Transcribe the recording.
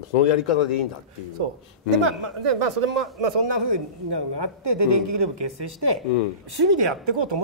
そのやり方でいいんだっていう。そう。で、まあ、それも、まあ、そんな風なのがあって、で、電気グルーヴ結成して、趣味でやっていこうと思。